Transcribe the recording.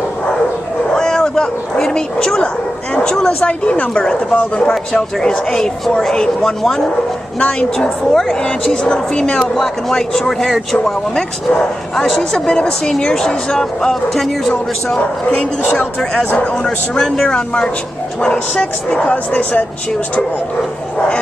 Well, you're going to meet Chula, and Chula's ID number at the Baldwin Park Shelter is A4811924, and she's a little female black and white short-haired Chihuahua mix. She's a bit of a senior. She's 10 years old or so. Came to the shelter as an owner surrender on March 26th because they said she was too old.